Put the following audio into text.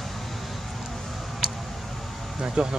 Anai čuah.